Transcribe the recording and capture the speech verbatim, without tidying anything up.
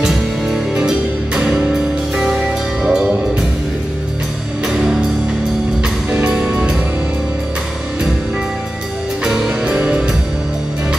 Oh,